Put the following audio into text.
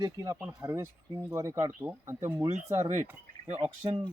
देखील आपण हार्वेस्टिंगद्वारे काढतो आणि त्या मुळीचा रेट हे ऑक्शन.